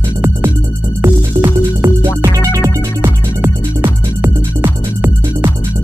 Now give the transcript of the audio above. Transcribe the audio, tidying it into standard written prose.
(no speech)